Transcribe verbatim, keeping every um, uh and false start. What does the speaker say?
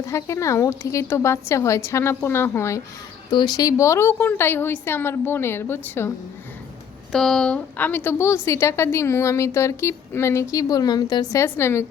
থাকে না, ওর থেকেই তো বাচ্চা হয়, ছানাপোনা হয়। তো সেই বড় কোনটাই হইছে আমার বোনের, বুঝছো? তো আমি তো বলছি টাকা দিমু, আমি তো আর কি মানে কি বলবো, আমি তো আর শেষ না আমি।